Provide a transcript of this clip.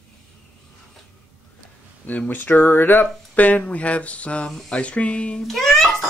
Then we stir it up and we have some ice cream. Can I?